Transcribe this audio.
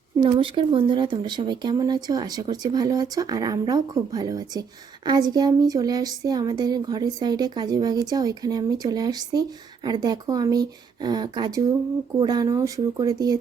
নমস্কার বন্ধুরা, তোমরা সবাই কেমন আছো? আশা করছি ভালো আছো, আর আমরাও খুব ভালো আছি। আজকে আমি চলে আসছি আমাদের ঘরের সাইডে কাজু বাগিচা, ওইখানে আমি চলে আসছি। আর দেখো আমি কাজু কুড়ানো শুরু করে দিয়েছি।